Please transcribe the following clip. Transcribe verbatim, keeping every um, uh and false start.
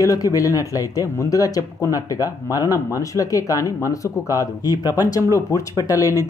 వీడియోలోకి వెళ్ళినట్లయితే ముందుగా చెప్పుకున్నట్టుగా మరణం మనుషులకే కాని మనసుకు కాదు. ఈ ప్రపంచంలో పూడ్చిపెట్టలేనిది.